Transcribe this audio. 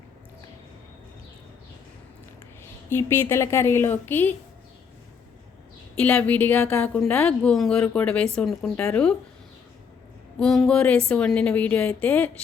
ఈ పీతల కర్రీలోకి ఇలా విడిగా కాకుండా గోంగూర కూడా వేసి వండుకుంటారు. గోంగూర వేసి వండిన వీడియో అయితే.